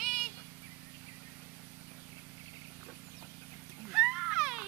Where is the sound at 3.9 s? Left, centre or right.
Centre.